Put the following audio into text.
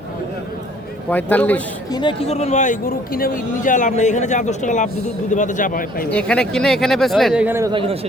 45। কিনে কি করবেন ভাই, গরু কিনে ওই নিজে লাভ নেই, এখানে যা 10 টাকা লাভ, দুধে ভাতে যা পাই। এখানে কিনে এখানে বেচলেন? এখানে বেচা কিনা।